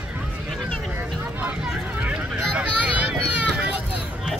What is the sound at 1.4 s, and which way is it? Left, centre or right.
Vehicle, centre.